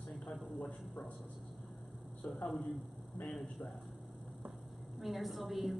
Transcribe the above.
Same type of election processes. So how would you manage that? I mean, there'd still be